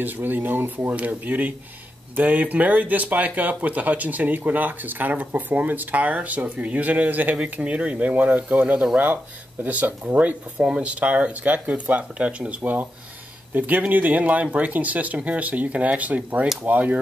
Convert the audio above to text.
Is really known for their beauty. They've married this bike up with the Hutchinson Equinox. It's kind of a performance tire, so if you're using it as a heavy commuter, you may want to go another route, but this is a great performance tire. It's got good flat protection as well. They've given you the inline braking system here, so you can actually brake while you're